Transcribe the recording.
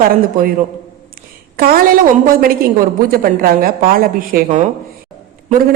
பறந்து போயிடும். காலையில 9 மணிக்கு இங்க ஒரு பூஜை பண்றாங்க, பால் அபிஷேகம். முருகன்.